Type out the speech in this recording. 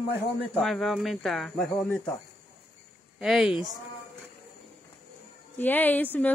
Mas vai aumentar. Mas vai aumentar. Mas vai aumentar. É isso. E é isso, meus.